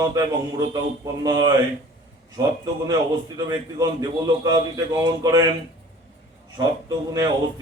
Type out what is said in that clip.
এবং মূঢ়তা উৎপন্ন হয়। সত্যগুণে অবস্থিত ব্যক্তিগণ দেবলোকাদিতে গমন করেন। সত্যগুণে অবস্থিত।